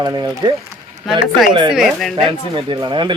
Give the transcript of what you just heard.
നിങ്ങൾക്ക് നല്ല സൈസ് വരുന്നുണ്ട്. ഫാൻസി മെറ്റീരിയൽ ആണ്. കണ്ടില്ലേ?